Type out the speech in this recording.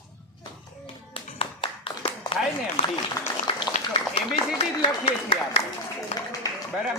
થાય ને M D. તો એબીસીડી જ લખીએ છીએ આપણે, બરાબર?